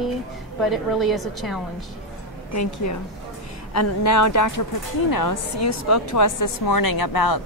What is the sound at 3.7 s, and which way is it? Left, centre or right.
Speech, left.